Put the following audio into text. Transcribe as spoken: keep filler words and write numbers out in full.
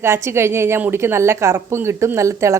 കാച്ചി കഴിഞ്ഞ് കഴിഞ്ഞാൽ മുടിക്ക് നല്ല കറുപ്പും കിട്ടും, നല്ല തിള.